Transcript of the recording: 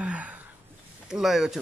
ल यो।